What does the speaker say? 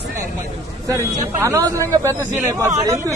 Sir, అనవసరంగా పెద్ద scene అయిపోతుంది సార్. ఎందుకు?